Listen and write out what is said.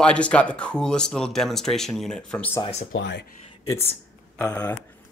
I just got the coolest little demonstration unit from SiSupply. It's